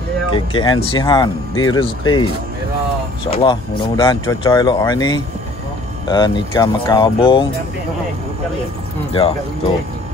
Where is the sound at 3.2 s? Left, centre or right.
Centre.